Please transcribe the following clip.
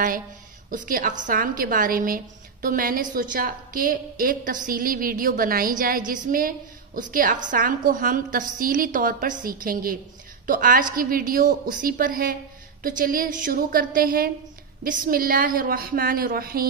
उसके अक़साम के बारे में। तो मैंने सोचा कि एक तफसीली वीडियो बनाई जाए जिसमें उसके अक़साम को हम तफसीली तौर पर सीखेंगे। तो आज की वीडियो उसी पर है। तो चलिए शुरू करते हैं। बिस्मिल्लाहिर्रहमानिर्रहीम।